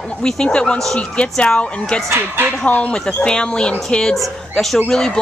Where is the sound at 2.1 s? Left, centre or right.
Right.